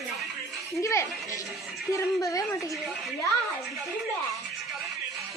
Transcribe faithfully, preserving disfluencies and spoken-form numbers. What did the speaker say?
இங்க வேற திரும்பவே மாட்டேங்குது. யா, திரும்ப.